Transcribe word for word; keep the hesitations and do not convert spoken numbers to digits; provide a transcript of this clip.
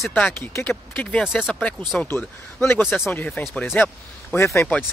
Citar aqui, o que, que, que, que vem a ser essa precursão toda? Na negociação de reféns, por exemplo, o refém pode ser